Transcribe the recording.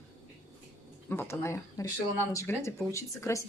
Вот она я. Решила на ночь глядя поучиться красить.